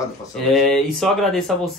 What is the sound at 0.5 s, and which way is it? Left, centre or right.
Speech, centre.